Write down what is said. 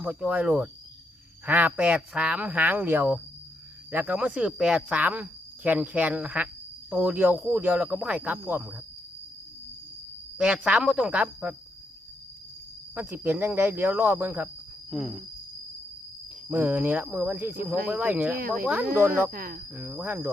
พ่อจ้อยโลด 583 หางเดียว แล้วก็มาซื้อ 83 แคนแคนฮะ ตัวเดียวคู่เดียว แล้วก็บ่ให้กลับพร้อมครับ 83 บ่ต้องกลับครับ มันสิเป็นจังใดเดี๋ยวรอเบิ่งครับ มื้อนี่ละ มื้อวันที่ 16 ไวๆ นี่ละ บ่ทันโดนดอก ค่ะ บ่ทันโดน